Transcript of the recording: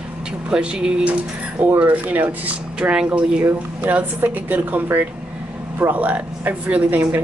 too pushy or, you know, to strangle you. You know, it's just like a good comfort bralette. I really think I'm gonna